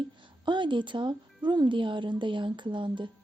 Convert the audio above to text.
adeta Rum diyarında yankılandı.